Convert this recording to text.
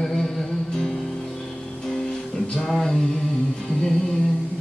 Dying.